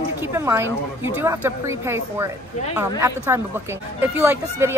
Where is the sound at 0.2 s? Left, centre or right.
Centre.